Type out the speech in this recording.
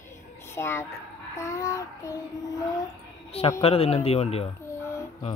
ശർക്കര തിന്നു. ശർക്കര തിന്നും തീവണ്ടിയോ? ആ.